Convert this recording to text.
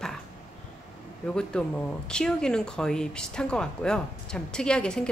요것도 뭐 키우기는 거의 비슷한 것 같고요. 참 특이하게 생겼.